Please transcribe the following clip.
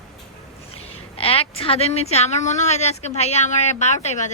এক ছাদের নিচে। আমার মনে হয় যে আজকে ভাইয়া আমার 12টায় বাজে।